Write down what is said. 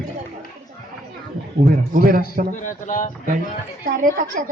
उभे राहा, उभे राहा, चला. सारे.